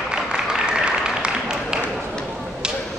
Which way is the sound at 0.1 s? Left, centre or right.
Centre.